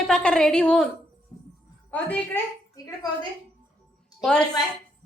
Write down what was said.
प्रकार रेडी होऊन. पाहू दे इकडे, इकडे पाहू दे. पर्स.